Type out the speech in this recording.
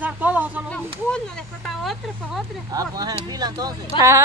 Todos o solo uno, después para otro, después otro. Ah, pues en fila entonces.